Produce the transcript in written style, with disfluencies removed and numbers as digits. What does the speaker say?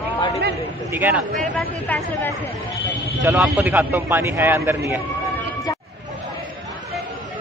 ठीक है ना? मेरे पास ये पैसे वैसे। चलो आपको दिखाता हूँ पानी है अंदर नहीं है।